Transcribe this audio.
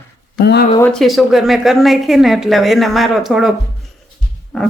હું હવે ઓછી સુગર મેં કરી નાખી ને, એટલે હવે એને મારો થોડોક.